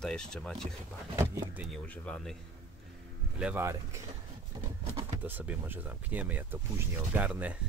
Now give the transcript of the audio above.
Tutaj jeszcze macie chyba nigdy nie używany lewarek. To sobie może zamkniemy, ja to później ogarnę.